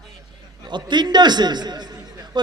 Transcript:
ও তিনটা হয়েছে।